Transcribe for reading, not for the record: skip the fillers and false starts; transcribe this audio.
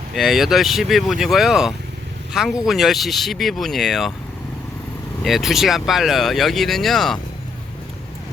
예, 8시 12분이고요. 한국은 10시 12분이에요. 예, 2시간 빨라요. 여기는요.